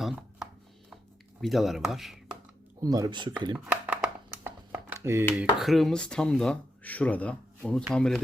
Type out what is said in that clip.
Vidaları var. Bunları bir sökelim. Kırığımız tam da şurada. Onu tamir edelim.